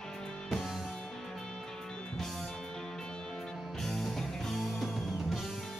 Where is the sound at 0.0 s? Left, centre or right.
Centre.